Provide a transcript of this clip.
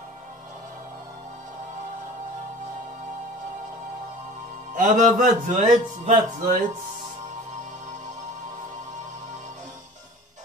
Aber was soll's, was soll's?